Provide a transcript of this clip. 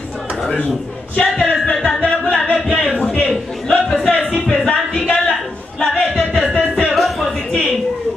Chers téléspectateurs, vous l'avez bien écouté. Notre sœur ici présente dit qu'elle avait été testée séropositive.